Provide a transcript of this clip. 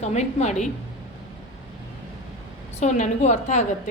Comment ಮಾಡಿ. So ನನಗೂ ಅರ್ಥ ಆಗುತ್ತೆ.